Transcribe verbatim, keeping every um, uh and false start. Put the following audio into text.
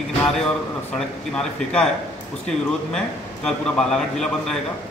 किनारे और सड़क के किनारे फेंका है, उसके विरोध में कल पूरा बालाघाट जिला बंद रहेगा।